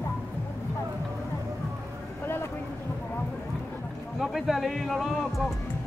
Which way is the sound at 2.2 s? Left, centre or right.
Left.